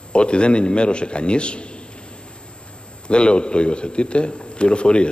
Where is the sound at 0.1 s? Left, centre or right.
Left.